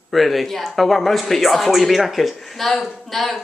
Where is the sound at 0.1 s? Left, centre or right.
Centre.